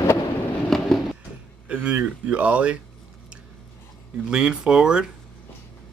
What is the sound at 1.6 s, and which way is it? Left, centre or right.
Speech, right.